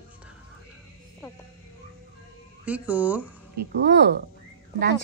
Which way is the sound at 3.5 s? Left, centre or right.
Right.